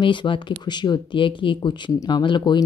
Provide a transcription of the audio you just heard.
इस बात की खुशी होती है कि कुछ मतलब कोई।